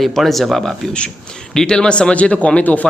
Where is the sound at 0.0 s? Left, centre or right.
Centre.